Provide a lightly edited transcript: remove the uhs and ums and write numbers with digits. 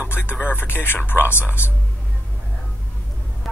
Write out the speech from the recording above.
Complete the verification process.